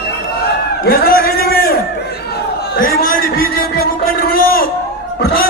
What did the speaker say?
ಎದುರಾಗಿದ್ದೀವಿ. ದಯಮಾಡಿ ಬಿಜೆಪಿಯ ಮುಖಂಡರುಗಳು, ಪ್ರಧಾನ.